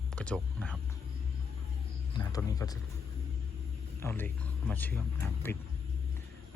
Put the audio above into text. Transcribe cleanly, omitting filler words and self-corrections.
กระจกนะครับ นะตรงนี้ก็จะ เอาเหล็กมาเชื่อมนะครับปิด